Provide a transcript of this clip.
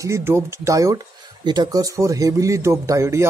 Doped diode, it occurs for heavily doped diode. ये।